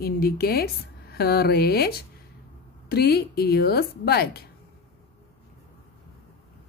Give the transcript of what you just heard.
Indicates her age 3 years back.